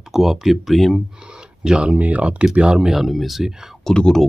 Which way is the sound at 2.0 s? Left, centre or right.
Right.